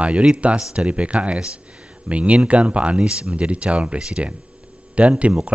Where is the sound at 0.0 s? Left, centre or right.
Right.